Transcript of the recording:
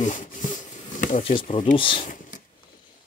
Acest produs.